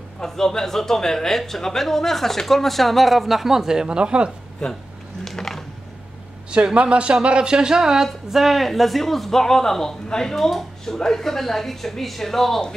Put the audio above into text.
אז זאת אומרת שרבנו אומר לך שכל מה שאמר רב נחמן זה מנוחות. כן. שמה שאמר רב ששת זה לזירוז בעולמו. היינו שהוא לא התכוון להגיד שמי שלא...